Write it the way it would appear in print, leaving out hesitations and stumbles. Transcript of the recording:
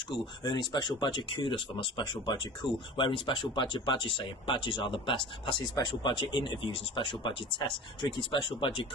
School, earning special badger kudos for my special badger cool, wearing special badger badges saying badges are the best, passing special badger interviews and special badger tests, drinking special badger.